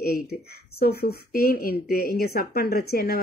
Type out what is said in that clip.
8. So 15 into இங்கே sub பண்ணுறச்சு என்ன?